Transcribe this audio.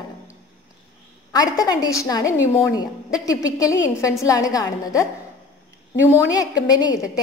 അടുത്ത കണ്ടീഷനാണ് ന്യൂമോണിയ. ഇത് ടിപ്പിക്കലി ഇൻഫൻസിലാണ് കാണുന്നത്. ന്യൂമോണിയ അക്കമ്പനി ചെയ്തിട്ട്